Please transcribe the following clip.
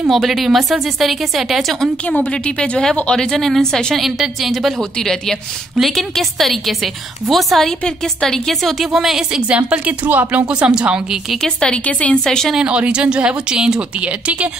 Mobility, muscles जिस तरीके से अटैच है उनकी मोबिलिटी पे जो है वो origin and insertion interchangeable होती रहती है। लेकिन किस तरीके से वो सारी फिर किस तरीके से होती है वो मैं इस एग्जाम्पल के थ्रू आप लोगों को समझाऊंगी कि किस तरीके से insertion and origin जो है वो चेंज होती है, ठीक है।